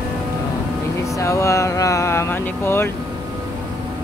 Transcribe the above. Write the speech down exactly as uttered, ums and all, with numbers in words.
Uh, this is our uh, manifold.